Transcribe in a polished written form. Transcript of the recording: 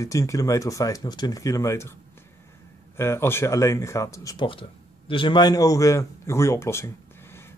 Die 10 kilometer of 15 of 20 kilometer. Als je alleen gaat sporten. Dus in mijn ogen een goede oplossing.